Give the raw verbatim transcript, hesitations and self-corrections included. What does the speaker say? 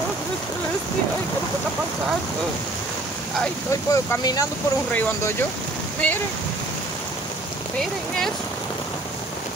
Celeste, ay, ¿qué es lo que está pasando? Ay, estoy caminando por un río, ando yo. Miren, miren eso.